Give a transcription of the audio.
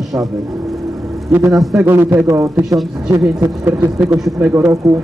Warszawy. 11 lutego 1947 roku.